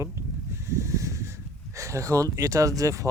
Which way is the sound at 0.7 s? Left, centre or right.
Right.